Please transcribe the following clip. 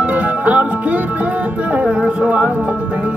I'll just keep it there so I won't be.